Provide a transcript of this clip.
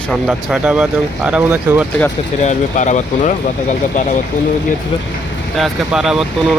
সন্ধ্যা 6টা বাজে এবং পায়রাবন্দর খেপুপাড়া থেকে আজকে ছেড়ে আসবে পারাবত 15। গতকালকে পারাবত 15 গিয়েছিল, তাই আজকে পারাবত 15।